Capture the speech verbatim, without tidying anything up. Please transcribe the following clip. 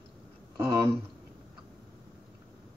Um,